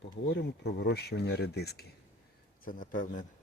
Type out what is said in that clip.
Поговоримо про вирощування редиски. Це, напевне,